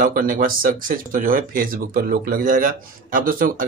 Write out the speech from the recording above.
करने के बाद सक्सेस तो जो है फेसबुक पर लॉक लग जाएगा। अब दोस्तों।